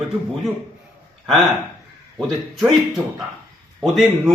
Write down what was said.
একটু বুঝুক, হ্যাঁ, ওদের চরিত্রটা, ওদের।